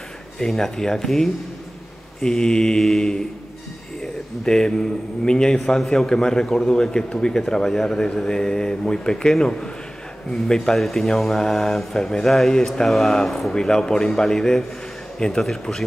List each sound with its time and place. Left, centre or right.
0.4 s speech: centre
4.5 s speech: centre